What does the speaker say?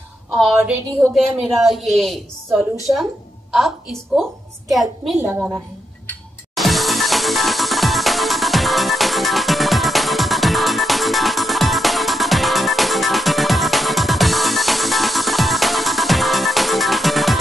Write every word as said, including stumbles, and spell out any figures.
और रेडी हो गया मेरा ये सॉल्यूशन। अब इसको स्कैल्प में लगाना है।